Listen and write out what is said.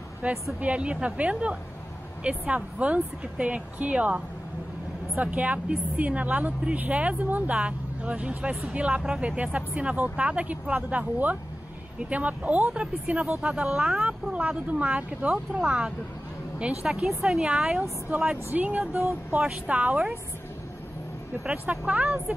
Vai subir ali, tá vendo esse avanço que tem aqui, ó? Só que é a piscina lá no 30º andar. Então a gente vai subir lá pra ver. Tem essa piscina voltada aqui pro lado da rua e tem uma outra piscina voltada lá pro lado do mar, que é do outro lado. E a gente tá aqui em Sunny Isles, do ladinho do Porsche Towers. E o prédio tá quase